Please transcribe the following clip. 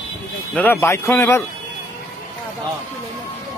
দাদা, বাইকখন এবাৰ।